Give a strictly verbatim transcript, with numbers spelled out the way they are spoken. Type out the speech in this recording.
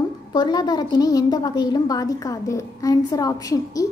பொருளாதாரத்தினை எந்த வகையிலும் பாதிக்காது. ஆன்சர் ஆப்ஷன் இ.